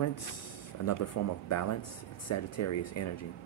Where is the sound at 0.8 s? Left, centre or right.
Left.